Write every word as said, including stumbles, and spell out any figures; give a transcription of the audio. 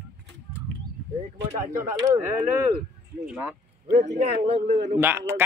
អេក្មួយដាក់ចុះដាក់លើ លើ ណាវាទីងាងលើលើ ដាក់។